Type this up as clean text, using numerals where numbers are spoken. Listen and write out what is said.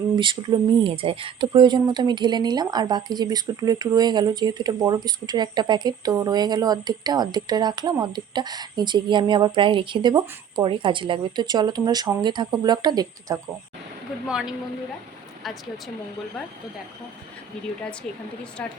বিস্কুটগুলো মিইয়ে যায়। তো প্রয়োজন মতো আমি ঢেলে নিলাম, আর বাকি যে বিস্কুটগুলো একটু রয়ে গেল, যেহেতু এটা বড় বিস্কুটের একটা প্যাকেট, তো রয়ে গেল অর্ধেকটা, অর্ধেকটা রাখলাম, অর্ধেকটা নিচে গিয়ে আমি আবার প্রায় রেখে দেবো, পরে কাজে লাগবে। তো চলো তোমরা সঙ্গে থাকো, ব্লগটা দেখতে থাকো। গুড মর্নিং বন্ধুরা, আজকে হচ্ছে মঙ্গলবার। তো দেখো ভিডিওটা আজকে এখান থেকে স্টার্ট।